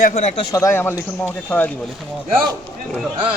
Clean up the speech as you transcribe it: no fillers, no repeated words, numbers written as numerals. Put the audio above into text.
এখন একটা সদাই আমার লিখন মামাকে খাওয়াই দিব। লিখন মামা।